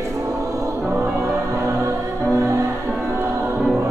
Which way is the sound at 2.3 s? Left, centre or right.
Right.